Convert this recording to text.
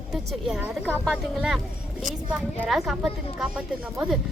யாராவது காப்பாற்றுங்களேன் ப்ளீஸ்ப்பா, யாராவது காப்பாற்றுங்க காப்பாற்றுங்கும் போது.